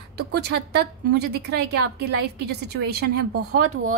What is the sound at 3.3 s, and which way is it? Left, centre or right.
Speech, right.